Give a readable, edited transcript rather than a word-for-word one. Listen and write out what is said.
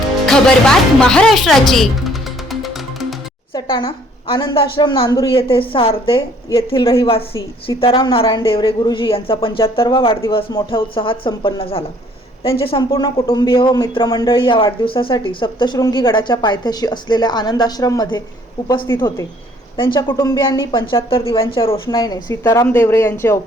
खबरबात महाराष्ट्राची. सटाणा आनंदाश्रम नांदुरी येथे सारदे येथील रहिवासी सीताराम नारायण देवरे गुरुजी यांचा 75वा वाढदिवस मोठ्या उत्साहात संपन्न झाला. त्यांचे संपूर्ण कुटुंबीय व मित्रमंडळी या वाढदिवसासाठी सप्तशृंगी गडाच्या पायथ्याशी असलेल्या आनंदाश्रममध्ये उपस्थित होते. त्यांच्या कुटुंबियांनी 75 दिव्यांच्या रोषणाईने सीताराम देवरे यांचे.